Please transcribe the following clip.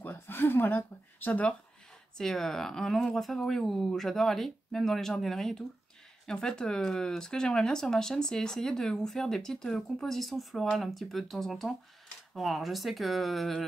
Quoi. Voilà quoi. J'adore. C'est un endroit favori où j'adore aller, même dans les jardineries et tout. Et en fait, ce que j'aimerais bien sur ma chaîne, c'est essayer de vous faire des petites compositions florales un petit peu de temps en temps. Bon, alors je sais que